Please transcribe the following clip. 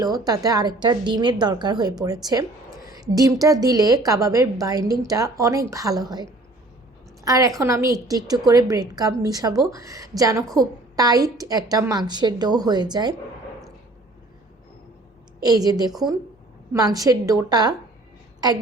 তাতে আরেকটা ডিমের দরকার হয়ে পড়েছে। ডিমটা দিলে কাবাবের বাইন্ডিংটা অনেক ভালো হয়। আর এখন আমি একটু একটু করে ব্রেড কাপ মিশাবো, যেন খুব টাইট একটা মাংসের ডো হয়ে যায়। এই যে দেখুন, মাংসের ডোটা।